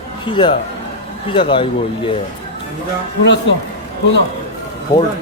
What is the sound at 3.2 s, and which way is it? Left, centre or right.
Speech, left.